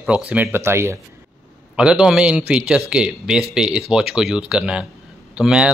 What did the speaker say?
Approximate बताई है। अगर तो हमें इन फीचर्स के बेस पे इस वॉच को यूज़ करना है तो मैं।